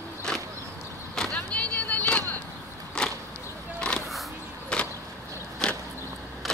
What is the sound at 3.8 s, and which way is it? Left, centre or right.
Vehicle, centre.